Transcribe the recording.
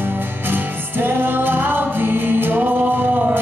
Still I'll be your.